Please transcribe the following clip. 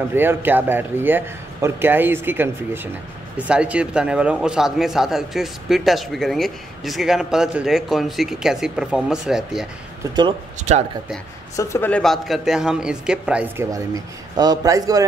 है और क्या बैटरी है और क्या ही इसकी कॉन्फ़िगरेशन है, ये सारी चीज़ बताने वाला हूँ। और साथ में साथ इसके स्पीड टेस्ट भी करेंगे, जिसके कारण पता चल जाएगा कौन सी की कैसी परफॉर्मेंस रहती है। तो चलो स्टार्ट करते हैं। सबसे पहले बात करते हैं हम इसके प्राइस के बारे में। प्राइस के बारे में।